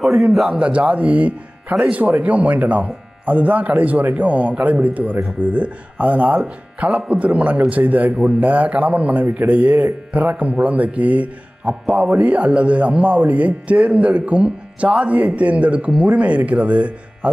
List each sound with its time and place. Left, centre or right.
0.0 s a man's voice: centre
0.6 s speech: right